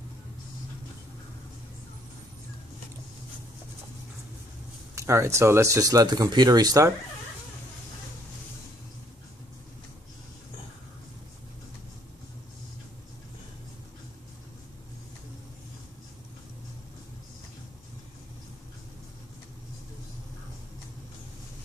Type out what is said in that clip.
Alright, so let's just let the computer restart.